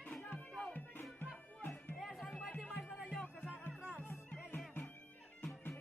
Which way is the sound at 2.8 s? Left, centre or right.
Left.